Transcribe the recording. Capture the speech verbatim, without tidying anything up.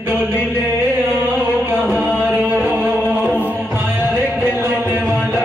डोली ले आओ कहारो, आया रे खिलौने वाला।